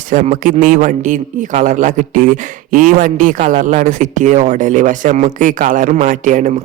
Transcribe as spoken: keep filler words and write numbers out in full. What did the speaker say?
പക്ഷെ നമുക്ക് ഇന്ന് ഈ വണ്ടി ഈ കളറിലാണ് കിട്ടിയത്. ഈ വണ്ടി ഈ കളറിലാണ് സിറ്റിയിൽ ഓടല്. പക്ഷെ നമുക്ക് ഈ കളർ മാറ്റിയാണ് നമുക്ക്.